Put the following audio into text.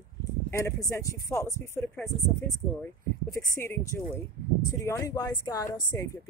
and to present you faultless before the presence of his glory with exceeding joy. To the only wise God, our Savior,